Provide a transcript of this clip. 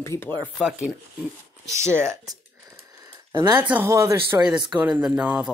People are fucking shit. And that's a whole other story that's going in the novel.